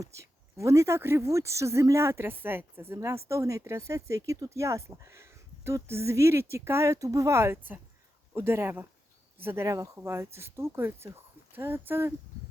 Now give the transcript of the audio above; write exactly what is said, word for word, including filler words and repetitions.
Вони так ревуть, що земля трясеться, земля стогне і трясеться, які тут ясла. Тут звірі тікають, убиваються у дерева. За дерева ховаються, стукаються. Це, це.